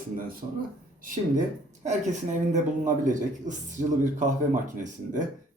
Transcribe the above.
Sonra şimdi herkesin evinde bulunabilecek ısıtıcılı bir kahve makinesinde.